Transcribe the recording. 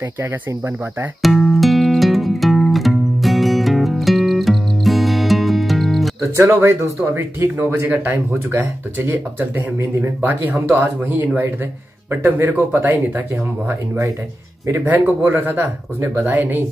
हैं क्या क्या सीन बन पाता है। तो चलो भाई दोस्तों, अभी ठीक 9 बजे का टाइम हो चुका है, तो चलिए अब चलते हैं मेहंदी में। बाकी हम तो आज वहीं इनवाइट थे, बट मेरे को पता ही नहीं था कि हम वहाँ इनवाइट है। मेरी बहन को बोल रखा था, उसने बताया नहीं।